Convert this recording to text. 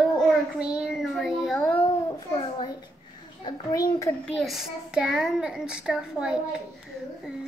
Or green or yellow for like a green could be a stem and stuff like.